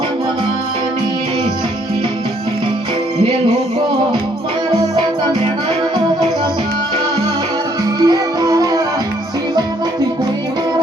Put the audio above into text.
મનવાની. હે લોકો મારો મેણાનો માર, તારા સિવા નથી કોઈ.